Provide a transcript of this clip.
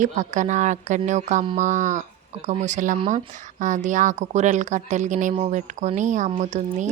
పక్కన అక్కడనే ఒక అమ్మ, ఒక ముసలమ్మ అది ఆకుకూరలు కట్టెలు గినేమో పెట్టుకొని అమ్ముతుంది.